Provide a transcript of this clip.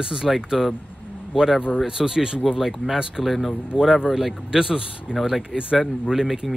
This is like the whatever association with like masculine or whatever, like this is, you know, like, is that really making me